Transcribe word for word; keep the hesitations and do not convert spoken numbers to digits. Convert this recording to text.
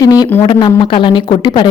మూఢనమ్మకాలని కొట్టిపడే.